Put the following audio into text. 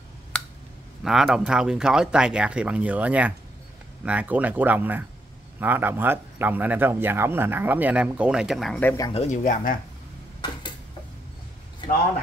Nó đồng thau nguyên khối, tay gạt thì bằng nhựa nha. Nè, củ này củ đồng nè. Nó đồng hết, đồng này anh em thấy không, vàng ống nè, nặng lắm nha anh em. Củ này chắc nặng, đem cân thử nhiêu gram ha. Nó nặng.